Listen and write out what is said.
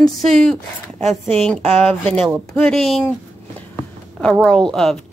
Soup, a thing of vanilla pudding, a roll of